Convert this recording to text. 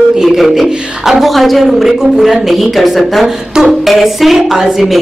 दिए गए थे, अब वो हज और उम्रे को पूरा नहीं कर सकता, तो ऐसे आज़िम।